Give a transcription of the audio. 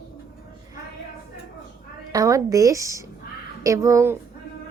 আমার দেশ এবং।